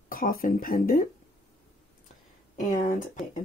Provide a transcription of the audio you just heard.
Coffin pendant. And